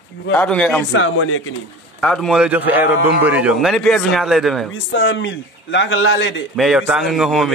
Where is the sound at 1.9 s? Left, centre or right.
Centre.